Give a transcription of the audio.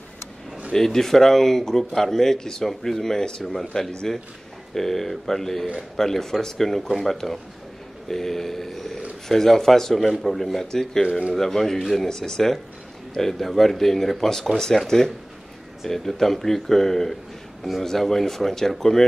Et différents groupes armés qui sont plus ou moins instrumentalisés par les forces que nous combattons. Et faisant face aux mêmes problématiques, nous avons jugé nécessaire d'avoir une réponse concertée, d'autant plus que nous avons une frontière commune.